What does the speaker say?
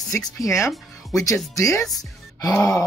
6 p.m. with just this? Oh.